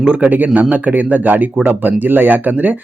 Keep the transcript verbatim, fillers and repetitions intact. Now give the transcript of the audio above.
ಬೆಂಗಳೂರು ಕಡೆಗೆ ನನ್ನ ಕಡೆಯಿಂದ ಗಾಡಿ ಕೂಡ ಬಂದಿಲ್ಲ. ಯಾಕಂದ್ರೆ.